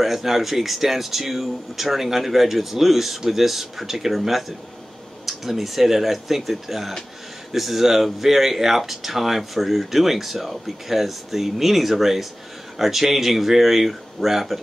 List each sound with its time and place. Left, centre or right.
0.0 s speech: centre